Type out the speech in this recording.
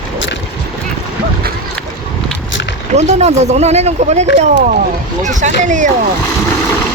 Lub ntuj no ntxoov ntxoov no nej zoo kawg nej os, tsis sab nej li os.